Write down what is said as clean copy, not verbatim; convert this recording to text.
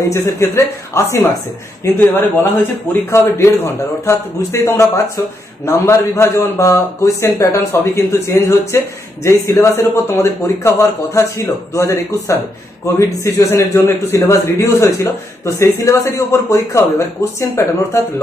HS এর ক্ষেত্রে 80 মার্কসের। কিন্তু এবারে বলা হয়েছে পরীক্ষা হবে 1.5 ঘন্টার, অর্থাৎ বুঝতেই তোমরা পারছো নাম্বার বিভাজন বা কোয়েশ্চেন প্যাটার্ন সবই কিন্তু চেঞ্জ হচ্ছে। যেই সিলেবাসের উপর তোমাদের পরীক্ষা হওয়ার কথা ছিল 2021 সালে, কোভিড সিচুয়েশনের জন্য একটু সিলেবাস রিডিউস হয়েছিল, তো সেই সিলেবাসেরই উপর পরীক্ষা হবে। এবার কোশ্চেন প্যাটার্ন অর্থাৎ